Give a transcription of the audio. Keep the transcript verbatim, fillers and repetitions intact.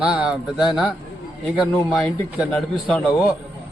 పెద్ద, ఇంకా నువ్వు మా ఇంటికి నడిపిస్తున్నావు.